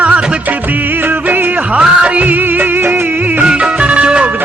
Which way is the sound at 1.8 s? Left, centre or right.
Centre.